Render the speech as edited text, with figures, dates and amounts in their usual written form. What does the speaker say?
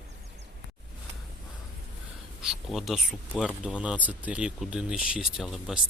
Шкода Суперб, 12 рік, 1,6, але без